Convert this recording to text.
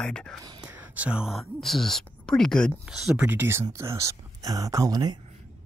So this is pretty good. This is a pretty decent colony.